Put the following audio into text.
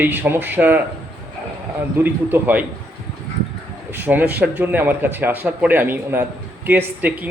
এই সমস্যা দূরীভূত হয়। সমস্যার জন্য আমার কাছে আসার পরে আমি ওনার কেস টেকিং।